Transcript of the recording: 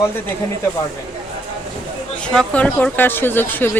Call দিয়ে দেখে নিতে পারবেন। সকল প্রকার সুযোগ সুবিধা।